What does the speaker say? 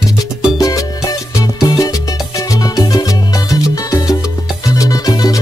(no speech)